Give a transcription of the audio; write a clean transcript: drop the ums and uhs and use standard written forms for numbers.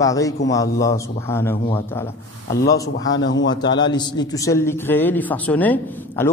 Parey kouma Allah subhanahu wa ta'ala. Allah subhanahu wa ta'ala, li tousel, li kree, li fasone. Alor,